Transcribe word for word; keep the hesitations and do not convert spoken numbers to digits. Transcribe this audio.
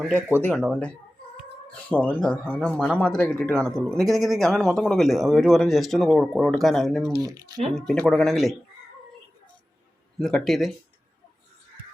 അവന്റെ കൊതി കണ്ടോ? അവന്റെ അവന്റെ അവനെ മണം മാത്രമേ കിട്ടിയിട്ട് കാണത്തുള്ളൂ. നിൽക്ക് നിൽക്ക് നിൽക്ക്, അങ്ങനെ മൊത്തം കൊടുക്കില്ലേ? അവർ പറഞ്ഞ് ജസ്റ്റ് ഒന്ന് കൊടുക്കാനാ. പിന്നെ പിന്നെ കൊടുക്കണമെങ്കിലേ ഒന്ന് കട്ട് ചെയ്തേ.